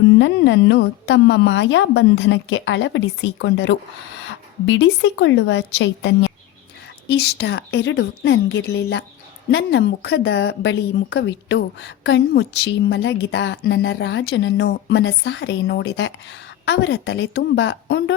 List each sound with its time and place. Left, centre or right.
0.2 s a woman's voice: left